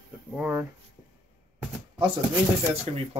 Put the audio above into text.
A bit more. Also, the music that's going to be playing.